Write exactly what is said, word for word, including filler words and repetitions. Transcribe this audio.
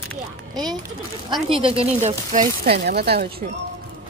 哎，安迪的给你的 face paint，你要不要带回去？